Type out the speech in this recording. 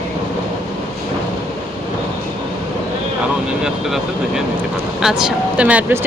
আরও অন্যান্য স্টাইল আছে, দেখে নিতে পারবেন। আচ্ছা, তো আমি অ্যাড্রেসটা।